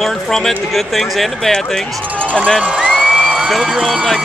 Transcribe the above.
Learn from it, the good things and the bad things, and then build your own legacy.